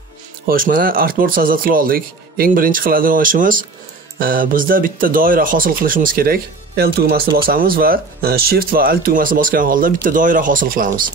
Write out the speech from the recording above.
Xo'sh, mana artboard создать qilib oldik. Eng birinchi qiladigan ishimiz, bizda bitta doira hosil qilishimiz kerak. L tugmasini bosamiz va Shift va Alt tugmasini bosgan holda bitta doira hosil qilamiz.